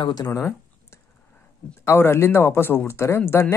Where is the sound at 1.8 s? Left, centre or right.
Left.